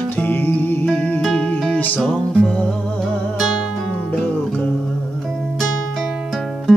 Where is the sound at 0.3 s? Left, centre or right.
Left.